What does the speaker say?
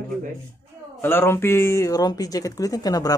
Kalau rompi jaket kulitnya kena berapa?